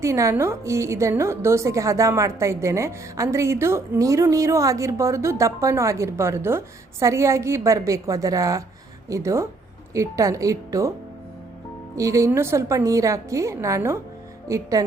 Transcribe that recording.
ನಾನು ಇದನ್ನು ದೋಸೆಗೆ ಹದ ಮಾಡ್ತಾ ಇದ್ದೇನೆ. ಅಂದರೆ ಇದು ನೀರು ನೀರು ಆಗಿರಬಾರ್ದು, ದಪ್ಪನೂ ಆಗಿರಬಾರ್ದು, ಸರಿಯಾಗಿ ಬರಬೇಕು ಅದರ ಇದು ಹಿಟ್ಟು. ಈಗ ಇನ್ನೂ ಸ್ವಲ್ಪ ನೀರು ಹಾಕಿ ನಾನು ಹಿಟ್ಟನ್ನು.